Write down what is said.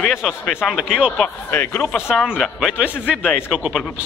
Viesos pie Sanda Kilpa, grupa Sandra. Vai tu esi dzirdējis kaut ko par grupu?